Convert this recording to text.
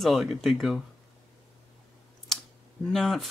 That's all I could think of. Not